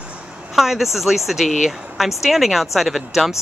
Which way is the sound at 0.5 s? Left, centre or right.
Centre.